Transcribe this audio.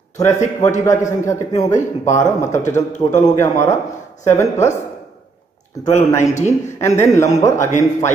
Thoracic vertebra की संख्या कितनी हो गई? 12, मतलब टोटल हो गया हमारा 7 plus 12 19, and then lumbar again 5।